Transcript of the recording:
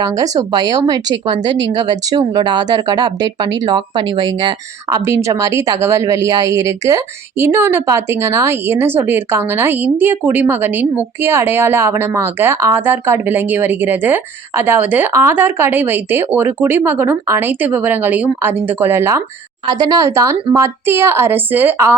So biometric வந்து நீங்கள் வச்சு உங்களோட ஆதார் கார்டை அப்டேட் பண்ணி லாக் பண்ணி வைங்க அப்படின்ற மாதிரி தகவல் வெளியாகி இருக்குது. இன்னொன்று பார்த்தீங்கன்னா என்ன சொல்லியிருக்காங்கன்னா, இந்திய குடிமகனின் முக்கிய அடையாள ஆவணமாக ஆதார் கார்டு விளங்கி வருகிறது. அதாவது ஆதார் கார்டை வைத்தே ஒரு குடிமகனும் அனைத்து விவரங்களையும் அறிந்து கொள்ளலாம். அதனால்தான் மத்திய அரசு.